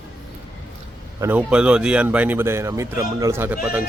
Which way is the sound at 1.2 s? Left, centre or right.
Centre.